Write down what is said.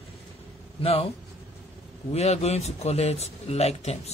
Now we are going to collect like terms.